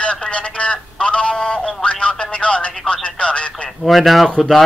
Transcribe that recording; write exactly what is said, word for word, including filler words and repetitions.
जैसे यानी कि दोनों उंगलियों से निकालने की कोशिश कर रहे थे। ओए ना खुदा।